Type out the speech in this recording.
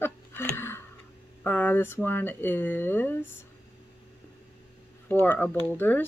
This one is Four of Boulders.